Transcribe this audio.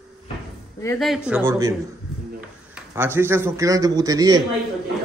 Le dai tu Și vorbim. Aceștia sunt ochelari de butelie?